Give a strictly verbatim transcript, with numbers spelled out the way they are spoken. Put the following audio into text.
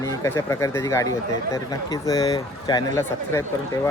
आणि कशा प्रकारे त्याची गाडी होते. तर नक्कीच चॅनलला सबस्क्राईब करून ठेवा.